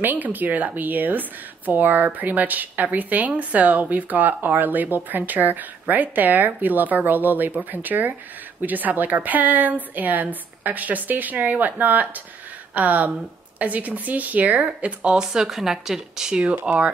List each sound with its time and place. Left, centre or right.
0.0 s speech: right